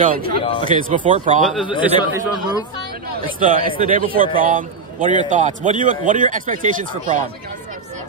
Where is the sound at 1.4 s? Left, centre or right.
Centre.